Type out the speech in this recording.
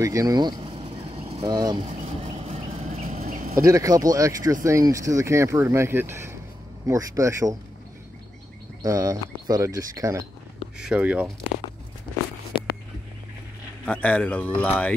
Weekend we want. I did a couple extra things to the camper to make it more special. Thought I'd just kind of show y'all. I added a light.